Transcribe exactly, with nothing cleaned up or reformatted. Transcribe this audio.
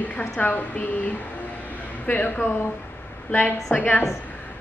Cut out the vertical legs, I guess.